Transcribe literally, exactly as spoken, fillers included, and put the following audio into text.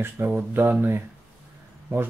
Вот данные. Можно.